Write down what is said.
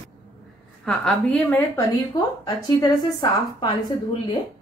हाँ, अब ये मैंने पनीर को अच्छी तरह से साफ पानी से धुल लिए।